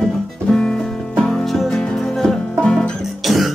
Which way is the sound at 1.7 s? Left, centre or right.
Centre.